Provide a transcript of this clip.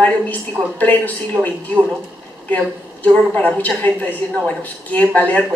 Místico en pleno siglo XXI, que yo creo que para mucha gente decir, no, bueno, pues, ¿quién va a leer?